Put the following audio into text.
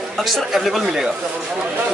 अक्सर अवेलेबल मिलेगा।